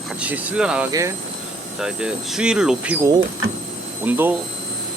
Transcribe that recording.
같이 쓸려 나가게. 자, 이제 수위를 높이고 온도.